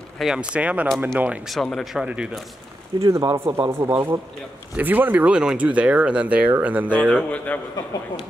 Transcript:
Hey, I'm Sam and I'm annoying, so I'm going to try to do this. You do the bottle flip, bottle flip, bottle flip? Yep. If you want to be really annoying, do there, and then there, and then there. Oh, that would be annoying.